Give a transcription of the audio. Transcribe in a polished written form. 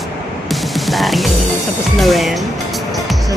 Dahil tapos na rin. So,